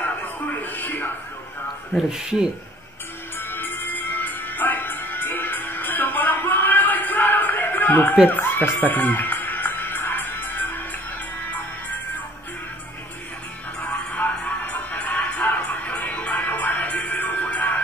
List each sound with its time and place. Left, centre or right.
0.0 s music: left
2.0 s speech: centre
3.3 s music: left
13.7 s music: centre
14.1 s music: left